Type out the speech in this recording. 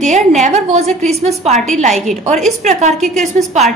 There never was a Christmas party like it, और इस प्रकार की क्रिसमस पार्टी।